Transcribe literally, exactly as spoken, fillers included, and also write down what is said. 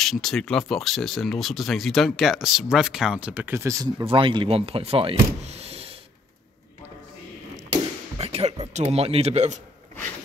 And two glove boxes and all sorts of things. You don't get a rev counter because this isn't the Riley one point five. Okay, that door might need a bit of